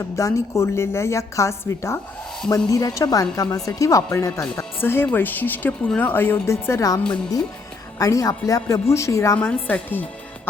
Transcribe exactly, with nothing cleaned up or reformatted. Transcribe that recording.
शब्दांनी कोरलेल्या या खास विटा मंदिराच्या बांधकामासाठी वापरण्यात आल्या. असं हे वैशिष्ट्यपूर्ण अयोध्येचं राम मंदिर आणि आपल्या प्रभू श्रीरामांसाठी.